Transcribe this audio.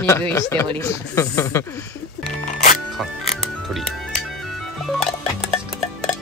み食いしております。缶鳥。